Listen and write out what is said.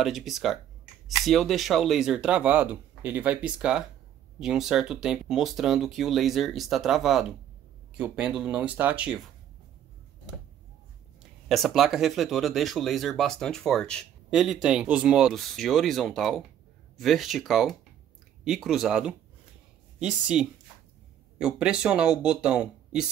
De piscar. Se eu deixar o laser travado, ele vai piscar de um certo tempo, mostrando que o laser está travado, que o pêndulo não está ativo. Essa placa refletora deixa o laser bastante forte. Ele tem os modos de horizontal, vertical e cruzado. E se eu pressionar o botão